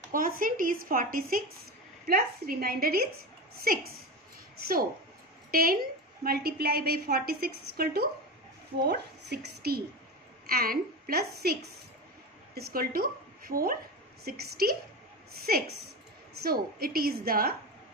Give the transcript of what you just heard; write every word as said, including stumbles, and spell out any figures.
Quotient is forty-six plus remainder is six. So ten multiplied by forty-six is equal to four sixty and plus six is equal to four sixty-six. So it is the